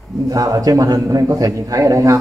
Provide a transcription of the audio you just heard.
Ở trên màn hình anh em có thể nhìn thấy ở đây ha.